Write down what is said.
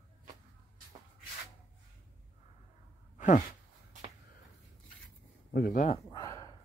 Huh. Look at that.